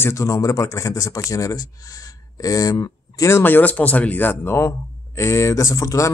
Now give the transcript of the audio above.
Decir tu nombre para que la gente sepa quién eres. Tienes mayor responsabilidad, ¿no? Desafortunadamente.